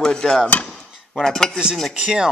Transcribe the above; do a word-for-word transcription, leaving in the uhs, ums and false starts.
Would, uh, when I put this in the kiln,